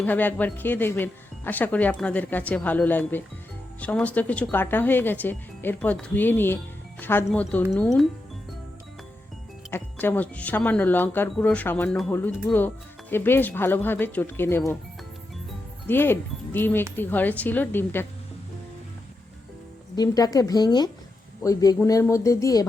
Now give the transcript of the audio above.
এভাবে একবার খেয়ে দেখবেন, আশা করি আপনাদের কাছে ভালো লাগবে। সমস্ত কিছু কাটা হয়ে গেছে। এরপর ধুয়ে নিয়ে স্বাদ মতো নুন, এক চামচ সামান্য লঙ্কার গুঁড়ো, সামান্য হলুদ গুঁড়ো দিয়ে বেশ ভালোভাবে চটকে নেব। দিয়ে ডিম একটি ঘরে ছিল, ডিমটাকে ভেঙে ওই বেগুনের মধ্যে দিয়ে।